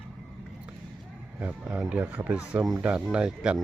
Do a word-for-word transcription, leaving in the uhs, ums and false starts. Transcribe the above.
ครับเอาเดี๋ยวเข้าไปชมด้านในกัน